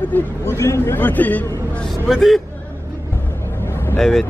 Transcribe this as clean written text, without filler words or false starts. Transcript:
Bu değil mi? Bu değil. Bu değil. Evet.